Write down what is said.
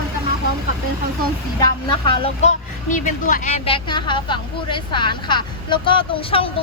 จะมาพร้อมกับเป็นคอนโซลสีดำนะคะ แล้วก็มีเป็นตัวแอร์แบ็กนะคะ ฝั่งผู้โดยสารค่ะ แล้วก็ตรงช่องตรง